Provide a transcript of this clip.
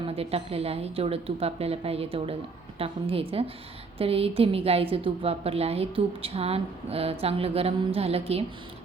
मध्ये टाकलेलं आहे. जेवढं तूप आपल्याला पाहिजे तेवढं टाकून घ्यायचं. तर इथे मी गाईचं तूप वापरलं आहे. तूप छान चांगलं गरम झालं की.